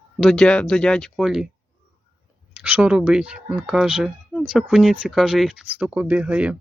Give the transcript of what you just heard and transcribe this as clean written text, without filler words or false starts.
До дядь Колі. Що робить? Він каже, ну, це куниці, каже, їх тут стільки бігає.